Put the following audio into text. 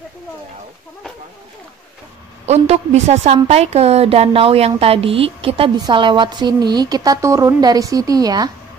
Untuk bisa sampai ke danau yang tadi, kita bisa lewat sini, kita turun dari sini ya.